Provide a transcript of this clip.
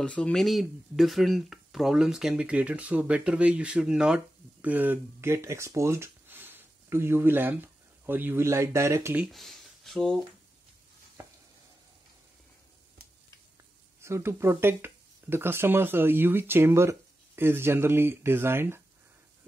Also many different problems can be created. So better way, you should not get exposed to UV lamp or UV light directly. So to protect the customers, a UV chamber is generally designed.